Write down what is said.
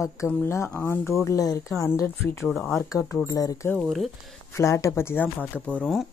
பக்கம்ல on ரோடில் இருக்க 100 feet road Arcot ரோடில் இருக்க ஒரு ஃப்ளாட்டை பற்றி தான் பார்க்க போகிறோம்.